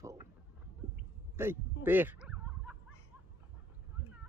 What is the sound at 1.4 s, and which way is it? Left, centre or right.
Bow-wow, centre.